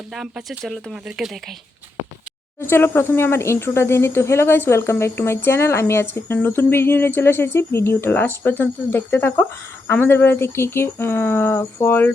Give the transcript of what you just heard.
দাম পাচ্ছে, চলো তোমাদেরকে দেখাই। তো চলো প্রথমে আমার ইন্ট্রোটা দিয়ে নিই। তো hello guys, welcome back to my channel. আমি আজকে একটা নতুন ভিডিও নিয়ে চলে এসেছি। ভিডিওটা লাস্ট পর্যন্ত দেখতে থাকো। আমাদের বাড়িতে কী কী ফল।